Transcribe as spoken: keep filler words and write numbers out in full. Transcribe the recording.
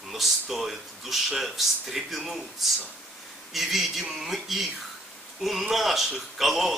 Но стоит душе встрепенуться, и видим мы их у наших колодцев.